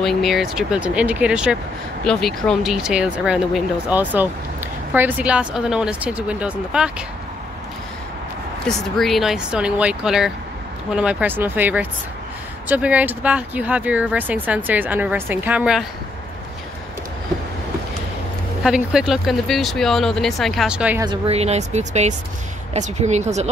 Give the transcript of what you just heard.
Wing mirrors, your built-in indicator strip, lovely chrome details around the windows also. Privacy glass, other known as tinted windows on the back. This is a really nice stunning white colour, one of my personal favourites. Jumping around to the back, you have your reversing sensors and reversing camera. Having a quick look in the boot, we all know the Nissan Qashqai has a really nice boot space. SP Premium comes with